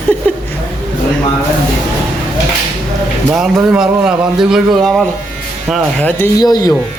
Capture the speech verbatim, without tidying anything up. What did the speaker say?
বান্ধবী মারবো না, বান্ধবী কইব আমার। হ্যাঁ হ্যাঁ, ইয়ো ইয়ো।